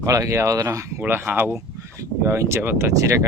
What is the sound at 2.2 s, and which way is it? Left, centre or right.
Speech, right.